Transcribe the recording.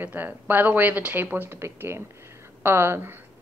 That. By the way, the tape was the big game.